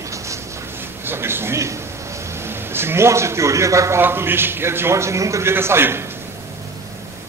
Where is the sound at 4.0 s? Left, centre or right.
Right.